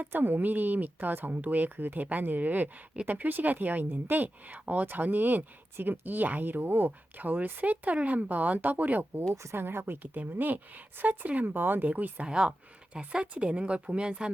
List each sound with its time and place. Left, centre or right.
0.0 s speech: right
9.3 s speech: right
9.6 s speech: right
10.2 s speech: right
12.2 s speech: centre